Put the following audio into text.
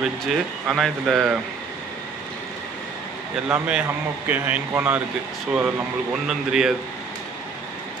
Veg. ஆனால் இதில் எல்லாமே ஹம் ஓகே ஹைன்கோனாக இருக்குது. ஸோ அதில் நம்மளுக்கு ஒன்றும் தெரியாது.